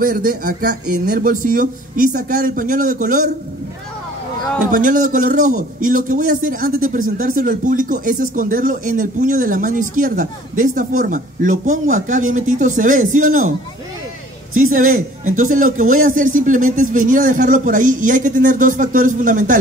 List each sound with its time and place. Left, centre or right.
0.0 s speech: right
4.7 s speech: right
14.7 s speech: right